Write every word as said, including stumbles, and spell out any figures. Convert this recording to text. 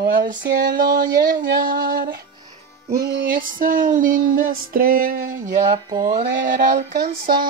Al cielo llegar y esa linda estrella poder alcanzar.